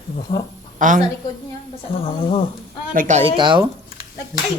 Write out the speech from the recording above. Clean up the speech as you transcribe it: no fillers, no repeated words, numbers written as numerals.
Ang Sa likod niya. Basa na. Ang Nagta ikaw? Ay,